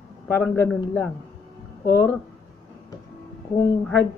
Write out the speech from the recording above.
Parang ganun lang. Or, kung hard